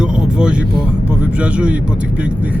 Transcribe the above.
Obwozi po wybrzeżu i po tych pięknych